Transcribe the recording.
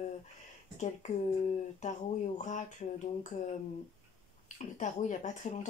Quelques tarots et oracles, donc le tarot il n'y a pas très longtemps.